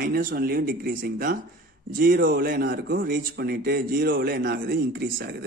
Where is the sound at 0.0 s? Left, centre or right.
Right.